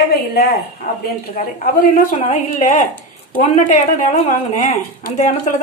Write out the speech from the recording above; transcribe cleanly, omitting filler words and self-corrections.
தேவையில்லை அப்படின்ட்டு இருக்காரு. அவர் என்ன சொன்னாரா, இல்லை ஒன்னுட்ட இடம் நிலம் வாங்கினேன், அந்த இடத்துல.